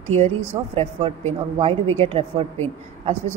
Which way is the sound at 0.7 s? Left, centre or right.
Right.